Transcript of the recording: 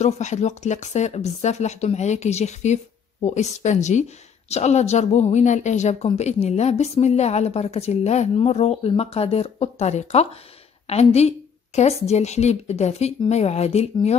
في واحد الوقت اللي قصير بزاف. لاحظوا معايا كيجي خفيف واسفنجي. ان شاء الله تجربوه وينال إعجابكم بإذن الله. بسم الله على بركة الله. نمروا المقادير والطريقة. عندي كاس ديال الحليب دافي ما يعادل.